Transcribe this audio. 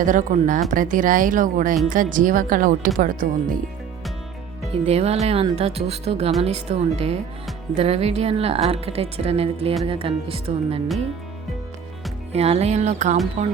చెదరకుండా ప్రతి రాయిలో కూడా ఇంకా జీవకళ ఉట్టిపడుతూ ఉంది. ఈ దేవాలయం అంతా చూస్తూ గమనిస్తూ ఉంటే ద్రవిడియన్ల ఆర్కిటెక్చర్ అనేది క్లియర్గా కనిపిస్తూ ఉందండి. ఈ ఆలయంలో కాంపౌండ్.